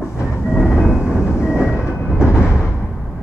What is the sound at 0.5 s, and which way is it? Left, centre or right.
Train, centre.